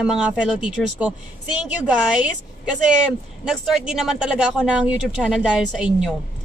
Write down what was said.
Mga fellow teachers ko. Thank you guys! Kasi nag-start din naman talaga ako ng YouTube channel dahil sa inyo.